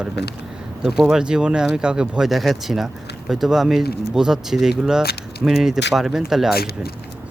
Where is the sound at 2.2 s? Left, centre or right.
Centre.